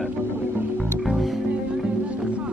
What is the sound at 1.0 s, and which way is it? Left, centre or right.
Music, centre.